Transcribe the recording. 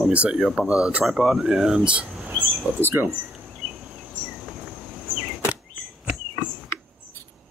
Let me set you up on the tripod and let this go.